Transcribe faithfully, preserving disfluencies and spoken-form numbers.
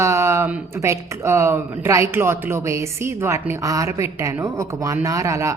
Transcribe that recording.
Wet dry క్లాత్లో వేసి వాటిని ఆరబెట్టాను ఒక వన్ అవర్ అలా.